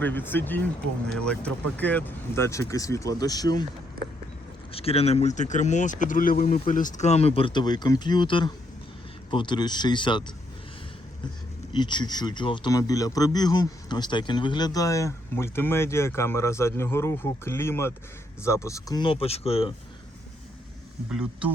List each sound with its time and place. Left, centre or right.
0.0 s speech: centre
4.7 s speech: left
11.7 s speech: centre
21.1 s speech: centre